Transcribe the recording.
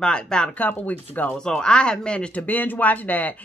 About a couple weeks ago. So I have managed to binge watch that.